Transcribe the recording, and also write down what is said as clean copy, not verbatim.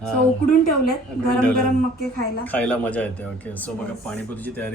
So उकडून ठेवलेत गरम गरम मक्के खायला. खायला मजा येते. ओके, सो बघा, पाणीपुरीची तयारी.